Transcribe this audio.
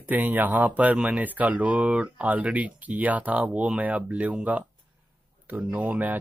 हैं यहाँ पर मैंने इसका लोड ऑलरेडी किया था, वो मैं अब लूँगा। तो नो मैच।